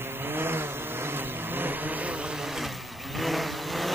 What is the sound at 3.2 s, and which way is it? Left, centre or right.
Vehicle, centre.